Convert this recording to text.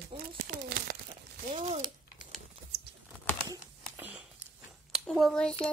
What was it?